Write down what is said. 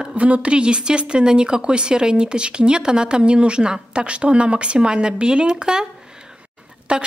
Внутри, естественно, никакой серой ниточки нет, она там не нужна. Так что она максимально беленькая. Так.